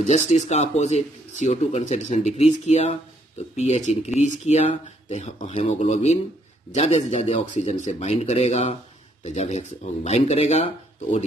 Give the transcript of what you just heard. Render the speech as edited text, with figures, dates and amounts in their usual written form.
just इसका opposite, CO2 concentration decrease किया तो pH increase किया तो हेमोग्लोबिन ज्यादा से ज्यादा ऑक्सीजन से बाइंड करेगा, तो जब बाइंड करेगा तो